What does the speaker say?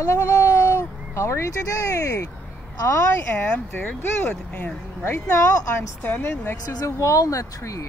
Hello, hello! How are you today? I am very good, and right now I'm standing next to the walnut tree.